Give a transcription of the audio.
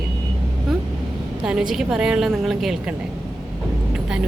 തനുജയ്ക്ക് പറയാനുള്ളത് നിങ്ങളും കേൾക്കണ്ടേ? തനു.